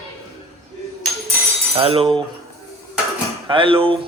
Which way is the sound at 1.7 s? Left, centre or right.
Centre.